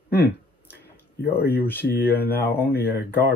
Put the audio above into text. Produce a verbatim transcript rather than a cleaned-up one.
Hmm. You, you see uh, now only a garbage.